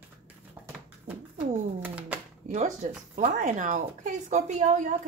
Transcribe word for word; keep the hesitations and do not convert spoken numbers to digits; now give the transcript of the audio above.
Ooh, yours just flying out. Okay, Scorpio, y'all can.